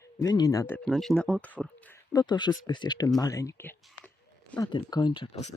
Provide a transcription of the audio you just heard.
By nie nadepnąć na otwór, bo to wszystko jest jeszcze maleńkie. Na tym kończę. Pozdrawiam.